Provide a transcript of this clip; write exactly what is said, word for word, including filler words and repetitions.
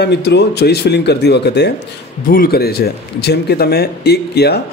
મિત્રો choice feeling કરતી વખતે ભૂલ કરે છે, જેમ કે તમે એક યા.